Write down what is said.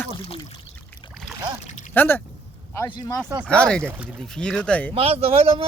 হ্যাঁ। আইসি মাছ আছে। আর এটা কি যদি ফির তাই মাছ ধরাইলাম।